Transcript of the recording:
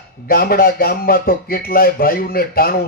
ગામડા ગામમાં તો કેટલાય ભાઈઓને ટાણું.